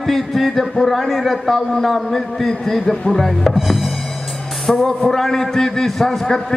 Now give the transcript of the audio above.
चीज पुरानी रे ताऊ, ना मिलती चीज पुरानी। तो वो पुरानी चीज इस संस्कृति।